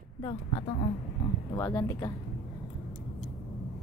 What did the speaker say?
Daw, atong oh, iwagan ti ka.